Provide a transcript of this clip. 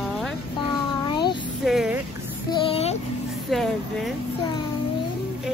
5, 6, 6, 7, 7,